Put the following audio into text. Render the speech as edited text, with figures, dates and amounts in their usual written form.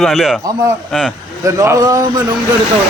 தான் இல்லையா? ஆமா. இந்த நோகாம நொங்க எடுத்த.